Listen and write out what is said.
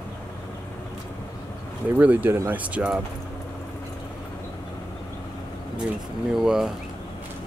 They really did a nice job. New.